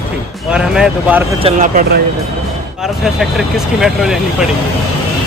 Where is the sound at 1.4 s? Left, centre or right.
Centre.